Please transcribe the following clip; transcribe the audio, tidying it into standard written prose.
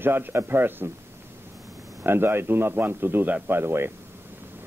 Judge a person, and I do not want to do that, by the way.